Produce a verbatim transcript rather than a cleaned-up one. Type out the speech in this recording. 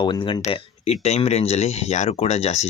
ಒಂದು ಗಂಟೆ ಈ ಟೈಮ್ ರೇಂಜಲ್ಲಿ ಯಾರು ಕೂಡ ಜಾಸ್ತಿ.